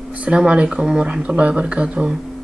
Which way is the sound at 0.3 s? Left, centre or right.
Right.